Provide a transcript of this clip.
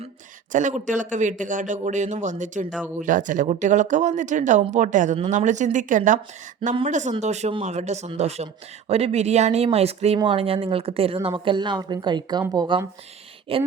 ചില കുട്ടികളൊക്കെ വീട്ടുകാരുടെ കൂടെയൊന്നും വന്നിട്ടുണ്ടാകില്ല, ചില കുട്ടികളൊക്കെ വന്നിട്ടുണ്ടാവും. പോട്ടെ, അതൊന്നും നമ്മൾ ചിന്തിക്കേണ്ട. നമ്മുടെ സന്തോഷവും അവരുടെ സന്തോഷവും. ഒരു ബിരിയാണിയും ഐസ്ക്രീമുമാണ് ഞാൻ നിങ്ങൾക്ക് തരുന്നത്. നമുക്കെല്ലാവർക്കും കഴിക്കാൻ പോകാം.